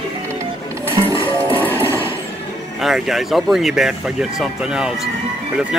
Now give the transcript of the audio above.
Alright guys, I'll bring you back if I get something else. But if not,